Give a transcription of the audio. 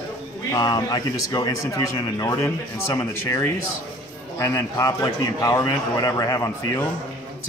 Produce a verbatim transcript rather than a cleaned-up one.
Um, I can just go Instant Fusion into Norden and summon the cherries, and then pop like the Empowerment or whatever I have on field.